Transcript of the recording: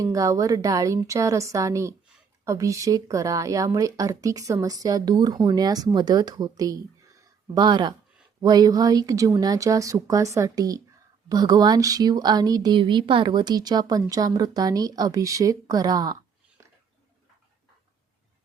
लिंगावर डाळिंबच्या रसाने अभिषेक करा. यामुळे आर्थिक समस्या दूर होण्यास मदत होते. 12. वैवाहिक जीवनाच्या सुखासाठी भगवान शिव आणि देवी पार्वतीच्या पंचामृताने अभिषेक करा.